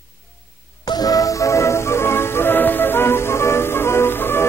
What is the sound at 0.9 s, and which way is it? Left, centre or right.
Music, left.